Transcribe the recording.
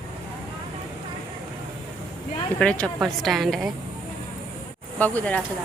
इकडे चप्पल स्टँड आहे. बघू जरा असं.